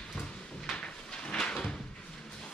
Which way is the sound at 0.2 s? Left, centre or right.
Left.